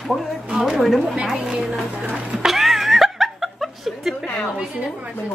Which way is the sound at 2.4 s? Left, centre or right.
Centre.